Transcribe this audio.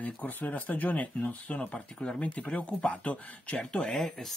Nel corso della stagione non sono particolarmente preoccupato, certo è.